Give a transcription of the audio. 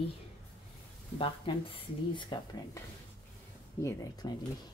Back and sleeves का print ये देख लें जी।